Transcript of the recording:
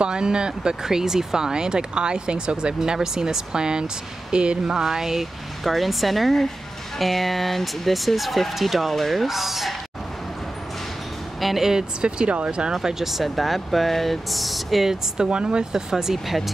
Fun but crazy find. Like, I think so, because I've never seen this plant in my garden center. And this is $50. And it's $50. I don't know if I just said that, but it's the one with the fuzzy.